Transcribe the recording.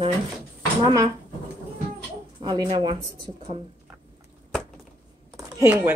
Mama. Alina wants to come hang with.